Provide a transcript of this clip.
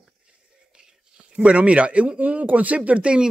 Bueno, mira, un concepto técnico.